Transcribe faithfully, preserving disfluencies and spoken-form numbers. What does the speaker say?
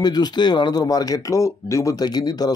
మీరు చూస్తే అనంతపురం మార్కెట్లో దిగుమతి తగ్గింది, ధర.